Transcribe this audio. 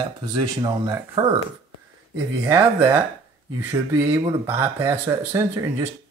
That position on that curve. If you have that, you should be able to bypass that sensor and just